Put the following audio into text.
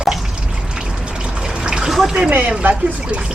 그것 때문에 막힐 수도 있을.